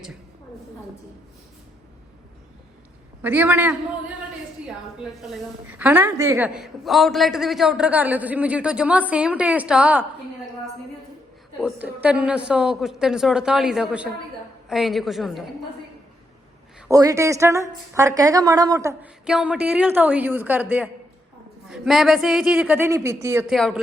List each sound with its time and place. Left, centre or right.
3.2 s a woman's voice: centre
5.2 s a woman's voice: centre
11.6 s a woman's voice: centre
16.9 s a woman's voice: centre